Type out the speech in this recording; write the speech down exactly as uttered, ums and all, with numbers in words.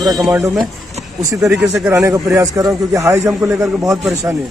Commando में उसी तरीके से कराने का प्रयास कर रहा हूँ, क्योंकि हाई जंप को लेकर के बहुत परेशानी है।